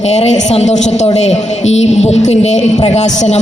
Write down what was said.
ഏറെ സന്തോഷത്തോടെ ഈ ബുക്കിന്റെ പ്രകാശനം.